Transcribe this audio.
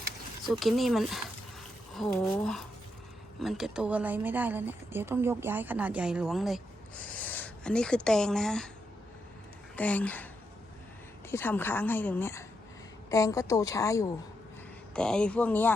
ซูกินี่มัน โห มันจะโตอะไรไม่ได้แล้วเนี่ย เดี๋ยวต้องยกย้ายขนาดใหญ่หลวงเลย อันนี้คือแตงนะ แตง ที่ทำค้างให้ตรงเนี้ย แตงก็โตช้าอยู่ แต่ไอ้พวกนี้